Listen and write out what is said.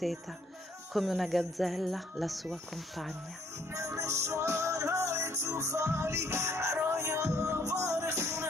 Seta, come una gazzella la sua compagna. شعارهای تو خالی برای آوار.